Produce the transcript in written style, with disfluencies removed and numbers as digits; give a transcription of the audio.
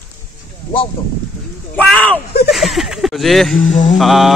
Wow to. Wow! ꯍꯧꯖꯤꯛ।